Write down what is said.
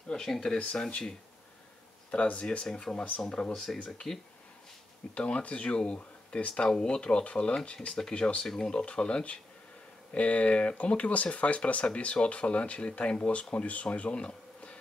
Eu achei interessante trazer essa informação para vocês aqui. Então, antes de eu testar o outro alto-falante, esse daqui já é o segundo alto-falante, como que você faz para saber se o alto-falante está em boas condições ou não?